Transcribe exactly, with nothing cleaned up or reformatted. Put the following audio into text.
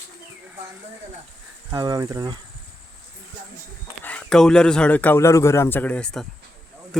हा बघा मित्रांनो, कौलारू झाडं, कौलारू घरं आमच्याकडे असतात.